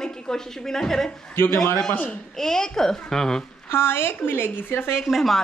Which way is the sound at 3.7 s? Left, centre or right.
Left.